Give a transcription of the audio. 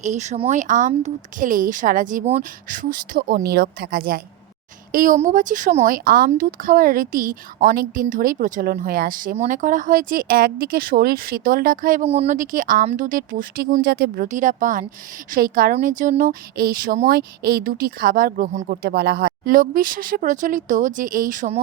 এই সময় আম দুধ খেলে সারা জীবন সুস্থ ও নীরোগ থাকা যায়। এই অম্বুবাচীর সময় আম দুধ খাওয়ার রীতি অনেক দিন ধরেই প্রচলন হয়ে আসছে। মনে করা হয় যে একদিকে শরীর শীতল রাখা এবং অন্যদিকে আম দুধের পুষ্টিগুণ যাতে ব্রতীরা পান, সেই কারণের জন্য এই সময় এই দুটি খাবার গ্রহণ করতে বলা হয়। লোকবিশ্বাসে প্রচলিত যে এই সময়।